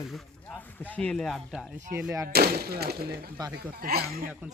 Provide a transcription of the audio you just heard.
শিয়ালে আড্ডা, এই শিয়ালে আড্ডা তো আসলে বাড়ি করতেছে। আমি এখন।